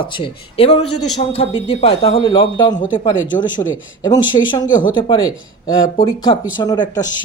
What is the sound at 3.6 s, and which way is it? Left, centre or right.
Speech, centre.